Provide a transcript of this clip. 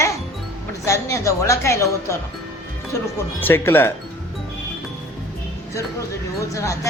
இப்படி தண்ணி அந்த உலக்கையில் ஊற்றணும், சுருக்கணும். செக்கில். சுருக்கு சொல்லி ஊற்றினா.